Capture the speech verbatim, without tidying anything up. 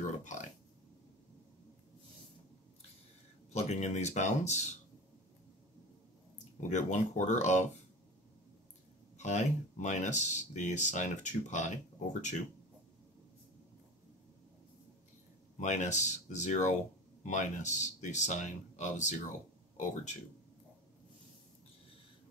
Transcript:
To pi. Plugging in these bounds, we'll get one quarter of pi minus the sine of two pi over two minus zero minus the sine of zero over two.